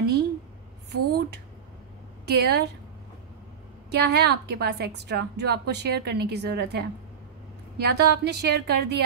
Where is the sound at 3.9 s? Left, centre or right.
Right.